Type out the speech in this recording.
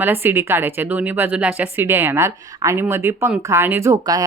मला सीडी काढायची आहे. दोन्ही बाजूला अशा सीड्या येणार आणि मध्ये पंखा आणि झोका.